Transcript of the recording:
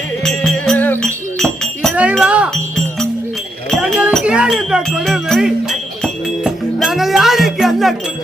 இறைவா, எங்களுக்கு ஏன் இந்த கொடுமை? நாங்கள் யாருக்கு என்ன?